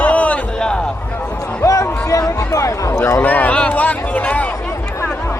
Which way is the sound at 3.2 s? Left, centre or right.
Left.